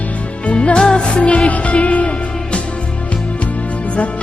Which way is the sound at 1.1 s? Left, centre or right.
Left.